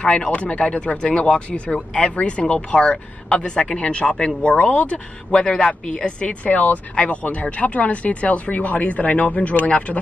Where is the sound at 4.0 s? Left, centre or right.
Left.